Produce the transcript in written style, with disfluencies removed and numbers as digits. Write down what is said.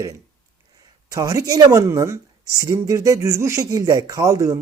Tahrik elemanının silindirde düzgün şekilde kaldığında.